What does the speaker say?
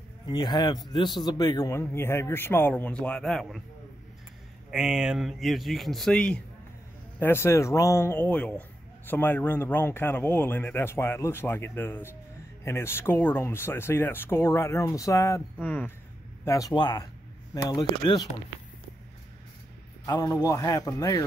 And you have, this is a bigger one. You have your smaller ones like that one. And as you can see, that says wrong oil. Somebody run the wrong kind of oil in it. That's why it looks like it does. And it's scored on the side. See that score right there on the side? That's why. Now look at this one. I don't know what happened there.